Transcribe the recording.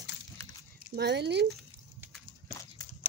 Madeline.